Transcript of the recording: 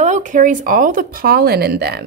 Yellow carries all the pollen in them.